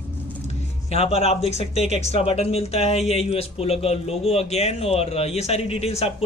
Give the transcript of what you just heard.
यहाँ पर आप देख सकते हैं एक एक्स्ट्रा बटन मिलता है, ये यूएस पोलो का लोगो अगेन, और ये सारी डिटेल्स आपको।